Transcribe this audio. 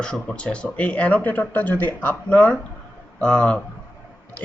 Show করছে। So এই অ্যানোটেটরটা যদি আপনার